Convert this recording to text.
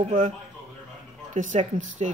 Over the second stitch.